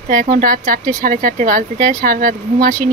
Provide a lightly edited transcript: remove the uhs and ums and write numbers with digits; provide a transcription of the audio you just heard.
তো এখন রাত 4টে 4:30 বাজতে যায়, সারা রাত ঘুম আসেনি।